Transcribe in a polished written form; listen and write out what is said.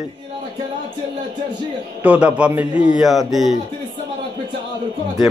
Toda a família de.